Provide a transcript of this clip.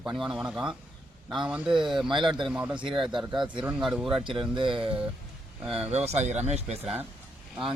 பணிவான வணக்கம். நான் வந்து மயிலாடுதுறை மாவட்டம் சீர்காழி தாலுக்கா சிறுவன்காடு ஊராட்சியிலேருந்து விவசாயி ரமேஷ் பேசுகிறேன்.